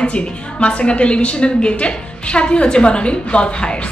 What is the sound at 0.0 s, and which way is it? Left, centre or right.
A woman's voice, left.